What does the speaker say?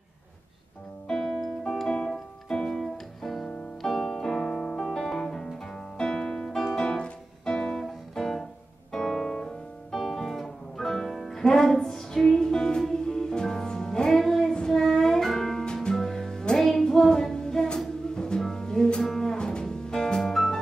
Crowded streets and endless lines, rain pouring down through the night.